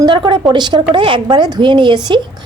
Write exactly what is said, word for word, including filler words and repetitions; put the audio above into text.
সুন্দর করে পরিষ্কার করে একবারে ধুয়ে নিয়েছি।